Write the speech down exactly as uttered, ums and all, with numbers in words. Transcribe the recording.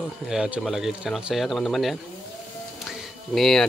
Ya, jumpa lagi di channel saya teman-teman ya. Ini.